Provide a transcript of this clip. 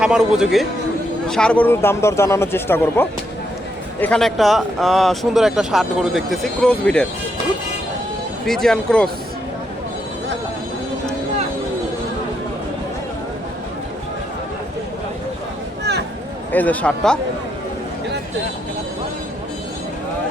খামার উপযোগী ষাঁড় গরুর দাম দর জানানোর চেষ্টা করব। এখানে একটা সুন্দর একটা ষাঁড় গরু দেখতেছি, ক্রস বিডের, ফ্রিজিয়ান ক্রস। এই যে ষাঁড়টা।